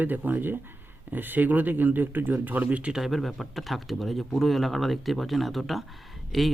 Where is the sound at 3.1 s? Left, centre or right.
Centre.